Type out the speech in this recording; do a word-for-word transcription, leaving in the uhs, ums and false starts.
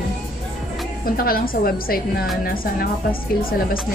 Punta ka lang sa website na nasa nakapaskil sa labas.